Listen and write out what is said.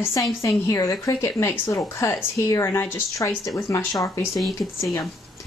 The same thing here. The Cricut makes little cuts here, and I just traced it with my Sharpie so you could see them.